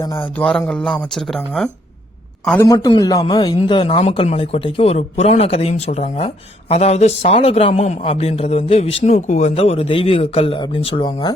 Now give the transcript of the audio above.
துவாரங்கள்லாம் அமைச்சிருக்கிறாங்க. அது மட்டும் இல்லாமல் இந்த நாமக்கல் மலைக்கோட்டைக்கு ஒரு புராண கதையும் சொல்கிறாங்க. அதாவது சாலகிராமம் அப்படின்றது வந்து விஷ்ணுவுக்கு வந்த ஒரு தெய்வீக கல் அப்படின்னு சொல்லுவாங்க.